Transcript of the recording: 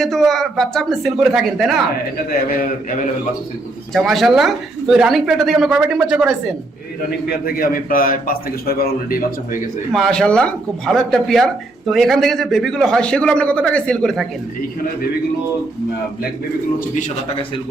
তো বাচ্চা আপনি সেল করে থাকেন, তাই না? হ্যাঁ, এটাতে অ্যাভেলেবেল বাচ্চা সেল করতেছি। আচ্ছা, মাশাআল্লাহ। তো এই রানিং পেয়ারটা থেকে আপনি কয়বার ডিম বাচ্চা করাইছেন? এই রানিং পেয়ার থেকে আমি প্রায় 5 থেকে 6 বার অলরেডি বাচ্চা হয়ে গেছে। মাশাআল্লাহ, খুব ভালো একটা পেয়ার। তো এখান থেকে যে বেবিগুলো হয় সেগুলো আপনি কত টাকায় সেল করে থাকেন? এইখানে বেবিগুলো, ব্ল্যাক বেবিগুলো হচ্ছে 20,000 টাকায় সেল।